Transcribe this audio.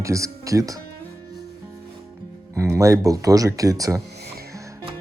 Якийсь кіт. Мейбл теж киця.